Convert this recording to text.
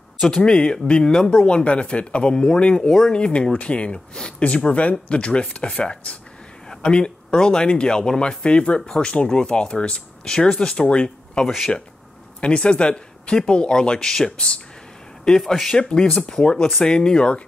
So to me, the number one benefit of a morning or an evening routine is you prevent the drift effect. I mean, Earl Nightingale, one of my favorite personal growth authors, shares the story of a ship. And he says that people are like ships. If a ship leaves a port, let's say in New York,